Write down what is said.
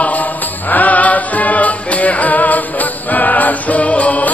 عاشق في عشقك معشوق.